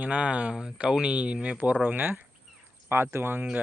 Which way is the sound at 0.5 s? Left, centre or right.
Centre.